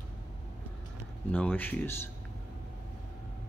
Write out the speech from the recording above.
No issues.